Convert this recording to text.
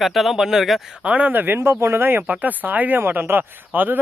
கரெக்டாக தான் பண்ணிருக்கேன். ஆனால் அந்த வெண்பா பொண்ணு தான் என் பக்கம் சாயவே மாட்டேன்றா. அதுதான்.